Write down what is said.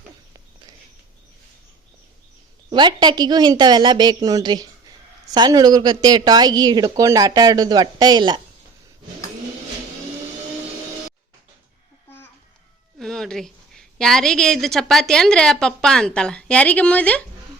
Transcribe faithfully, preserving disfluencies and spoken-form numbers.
ಒಟ್ಟು ಆಕಿಗೂ ಇಂಥವೆಲ್ಲ ಬೇಕು ನೋಡ್ರಿ. ಸಣ್ಣ ಹುಡುಗರ ಗೊತ್ತೇ ಟಾಯ್ಗಿ ಹಿಡ್ಕೊಂಡು ಆಟ ಆಡೋದು ಒಟ್ಟ ಇಲ್ಲ ನೋಡ್ರಿ. ಯಾರಿಗೆ ಇದು ಚಪಾತಿ ಅಂದ್ರೆ ಪಪ್ಪ ಅಂತಲ್ಲ. ಯಾರಿಗಮ್ಮ ಇದು?